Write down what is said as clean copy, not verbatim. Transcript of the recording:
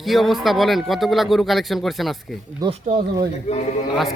কি অবস্থা বলেন, কতগুলা গরু কালেকশন করছেন আজকে? 10টা আছে ভাই। আজকে।